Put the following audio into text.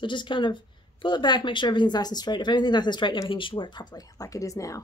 So just kind of pull it back, make sure everything's nice and straight. If everything's nice and straight, everything should work properly like it is now.